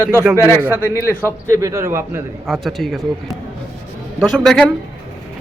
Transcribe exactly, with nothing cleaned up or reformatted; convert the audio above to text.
দশ পেয়ার একসাথে নিলে সবচেয়ে বেটার হবে আপনাদের। আচ্ছা ঠিক আছে, ওকে। দর্শক দেখেন।